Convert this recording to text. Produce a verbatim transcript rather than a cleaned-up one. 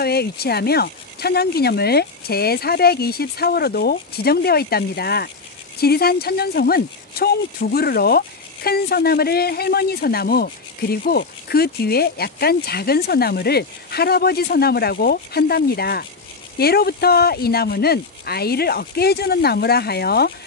위치하며 천연기념물 제사백이십사 호로도 지정되어 있답니다. 지리산 천년송은 총 두 그루로 큰 소나무를 할머니 소나무, 그리고 그 뒤에 약간 작은 소나무를 할아버지 소나무라고 한답니다. 예로부터 이 나무는 아이를 얻게 해주는 나무라 하여